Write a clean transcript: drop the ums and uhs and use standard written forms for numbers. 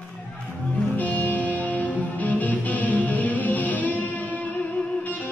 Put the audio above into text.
(no speech)